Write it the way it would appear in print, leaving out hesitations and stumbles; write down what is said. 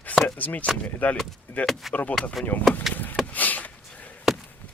Все зміцнює і далі йде робота по ньому.